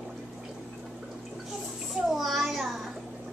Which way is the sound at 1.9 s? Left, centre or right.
Centre.